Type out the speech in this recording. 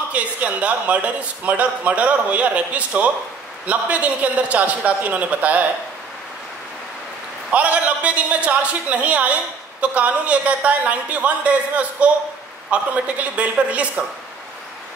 Case के अंदर murderer हो या रेपिस्ट हो, 90 दिन के अंदर चार्जशीट आती है, इन्होंने बताया है। और अगर 90 दिन में चार्जशीट नहीं आई तो कानून ये कहता है 91 डेज में उसको ऑटोमेटिकली बेल पर रिलीज करो।